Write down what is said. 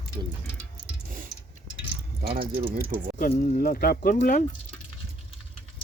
ધાણા જીરું મીઠું. તાપ કરું લાલ.